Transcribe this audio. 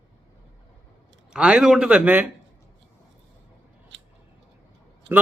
ആയതുകൊണ്ട് തന്നെ.